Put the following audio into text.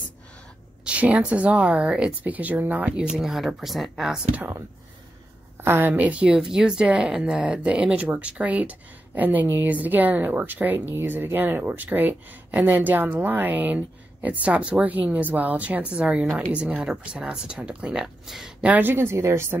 Chances are it's because you're not using 100% acetone. If you've used it and the image works great, and then you use it again and it works great, and you use it again and it works great, and then down the line it stops working as well, chances are you're not using 100% acetone to clean it. Now, as you can see, there's some